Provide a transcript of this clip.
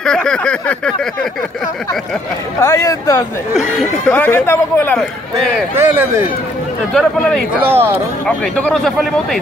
Ahí entonces. ¿Para qué estamos con el árabe? PLD. ¿Tú eres PLDista? Claro. Ok, ¿tú conoces a Félix Bautista?